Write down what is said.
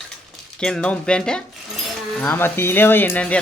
కింద ఉంపి అంటే మరి తీయలేవా ఏంటంటే.